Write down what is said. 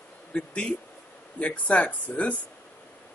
with the x-axis.